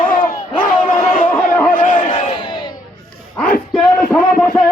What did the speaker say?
রাম রাম হরে হরে। আজকের সমাবেশে।